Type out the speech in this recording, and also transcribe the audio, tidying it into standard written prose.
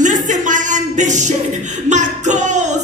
Listen, my ambition, my goals.